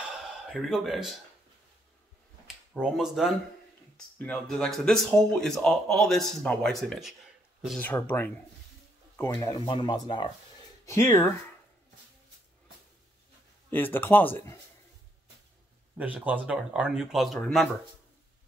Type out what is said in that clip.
Here we go, guys. We're almost done. You know, like I said, this whole is all this is my wife's image. This is her brain going at 100 miles an hour. Here is the closet. There's the closet door, our new closet door. Remember,